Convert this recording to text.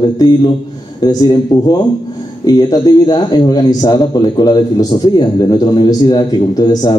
Estilo, es decir, empujó. Y esta actividad es organizada por la Escuela de Filosofía de nuestra universidad, que como ustedes saben,